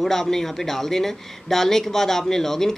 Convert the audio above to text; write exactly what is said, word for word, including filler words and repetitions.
आपने यहाँ पे डाल देना है। डालने के बाद आपने लॉगिन।